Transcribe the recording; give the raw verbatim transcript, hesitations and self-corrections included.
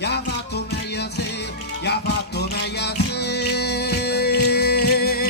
Ha fatto meglio se, ha fatto meglio se.